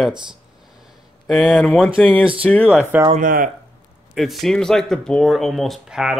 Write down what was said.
And one thing is too, I found that it seems like the board almost paddles.